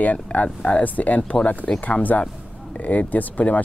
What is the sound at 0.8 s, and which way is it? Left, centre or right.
Speech, left.